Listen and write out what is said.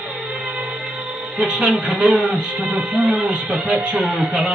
Which then colludes to diffuse perpetual calamity.